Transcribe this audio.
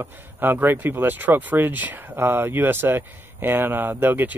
Great people. That's Truck Fridge USA, and they'll get you.